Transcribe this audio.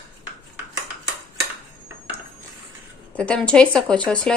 તો તમે જોઈ શકો છો.